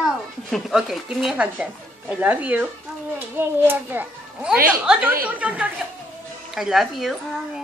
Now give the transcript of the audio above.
Okay, give me a hug then. I love you. Hey, hey. I love you.